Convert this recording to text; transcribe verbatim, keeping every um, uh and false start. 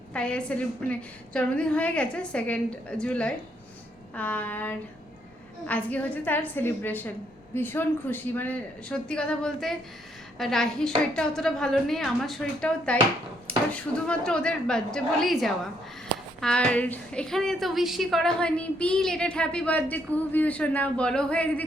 তাই আর সেলিব্ মানে জন্মদিন হয়ে গেছে সেকেন্ড জুলাই, আর আজকে হচ্ছে তার সেলিব্রেশন। ভীষণ খুশি, মানে সত্যি কথা বলতে রাহির শরীরটা অতটা ভালো নেই, আমার শরীরটাও তাই, আর শুধুমাত্র ওদের বার্থডে বলেই যাওয়া। আর এখানে তো উইশই করা হয়নি। Belated happy birthday কুহু সোনা, বড় হয়ে যদি।